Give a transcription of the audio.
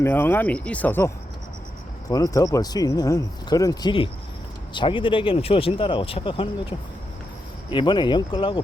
명함이 있어서 돈을 더 벌 수 있는 그런 길이 자기들에게는 주어진다라고 착각하는 거죠. 이번에 영끌하고.